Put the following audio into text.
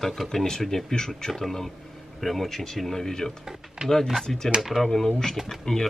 Так как они сегодня пишут, что-то нам прям очень сильно везет. Да, действительно, правый наушник не